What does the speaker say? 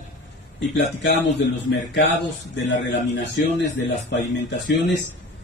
Y platicábamos de los mercados, de las relaminaciones, de las pavimentaciones.